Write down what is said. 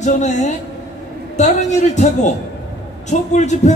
전에 따릉이를 타고 촛불 집회.